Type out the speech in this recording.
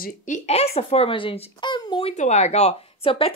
E essa forma, gente, é muito larga, ó. Seu pé